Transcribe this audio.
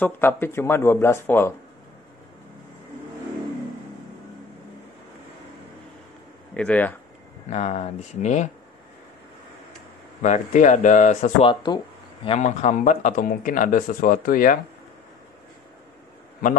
Tapi cuma 12 volt. Gitu ya. Nah, di sini berarti ada sesuatu yang menghambat atau mungkin ada sesuatu yang menolak.